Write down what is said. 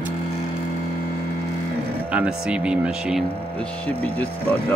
On the CB machine. This should be just about done.